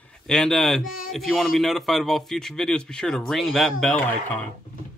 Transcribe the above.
And if you want to be notified of all future videos, be sure to ring that bell icon.